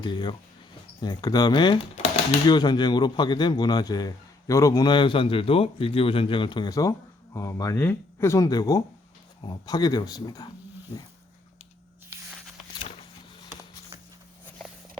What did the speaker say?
예, 그 다음에 6.25 전쟁으로 파괴된 문화재, 여러 문화유산들도 6.25 전쟁을 통해서 많이 훼손되고 파괴되었습니다. 예.